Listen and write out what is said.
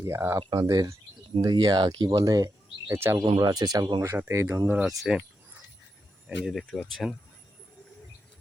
আপনাদের কি বলে, চাল কুমড়ো আছে, চাল কুমড়োর সাথে এই ধুন্দর আছে, এই যে দেখতে পাচ্ছেন।